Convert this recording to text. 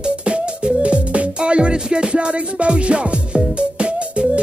Are you ready to get down, Exposure?